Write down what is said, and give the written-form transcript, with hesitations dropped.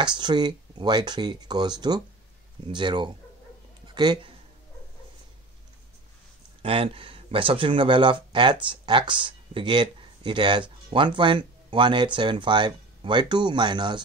X3 Y3 equals to 0. Okay, and by substituting the value of h x, we get it as 1.1875 y2 minus.